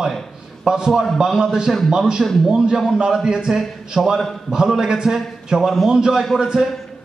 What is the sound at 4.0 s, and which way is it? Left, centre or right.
Speech, centre.